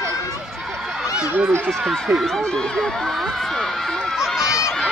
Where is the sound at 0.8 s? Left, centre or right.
Centre.